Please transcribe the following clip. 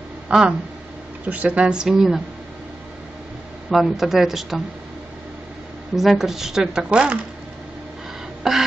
А, слушайте, это, наверное, свинина. Ладно, тогда это что? Не знаю, короче, что это такое.